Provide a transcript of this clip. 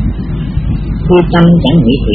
Khi tâm chẳng nghĩ.